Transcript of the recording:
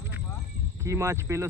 কি মাছ পেলো?